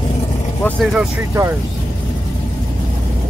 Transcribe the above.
Mustangs on street tires.